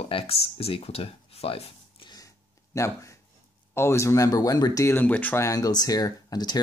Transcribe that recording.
X is equal to 5. Now, always remember when we're dealing with triangles here and the